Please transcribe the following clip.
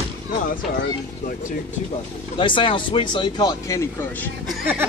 No, that's all right. Like two boxes. They sound sweet, so you call it Candy Crush.